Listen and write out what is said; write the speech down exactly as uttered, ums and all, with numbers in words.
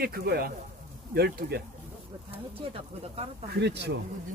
이게 그거야. 열두 개. 이거 다 해체에다 거기다 깔았다. 그렇죠.